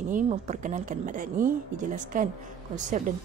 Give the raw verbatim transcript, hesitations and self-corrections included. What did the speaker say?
Ini memperkenalkan Madani, dijelaskan konsep dan.